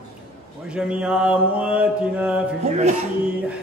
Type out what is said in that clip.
وجميع أمواتنا في المسيح.